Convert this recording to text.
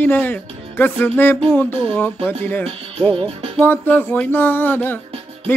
Că sunt nebun după tine, o fată hoinară.